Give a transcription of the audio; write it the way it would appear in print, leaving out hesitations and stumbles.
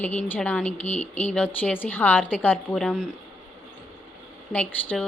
వెలిగించడానికి. ఇవి వచ్చేసి హారతి కర్పూరం. నెక్స్ట్.